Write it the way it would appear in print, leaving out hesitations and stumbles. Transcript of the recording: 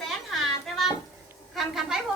150,000แต่ว่า คันไผบ่